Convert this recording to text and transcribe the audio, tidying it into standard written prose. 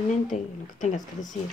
Lo que tengas que decir.